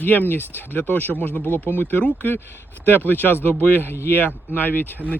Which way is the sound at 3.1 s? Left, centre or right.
Left.